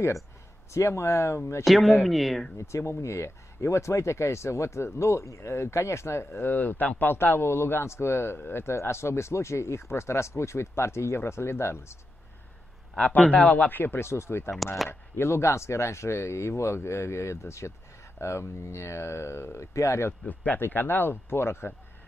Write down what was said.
Тем, значит, тем умнее. Тем умнее. И вот смотрите, конечно, вот, ну, конечно, там Полтаву, Луганскую, это особый случай, их просто раскручивает партия Евросолидарность. А Полтава вообще присутствует там, и Луганской раньше его, значит, пиарил Пятый канал Пороха.